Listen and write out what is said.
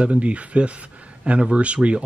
75th anniversary.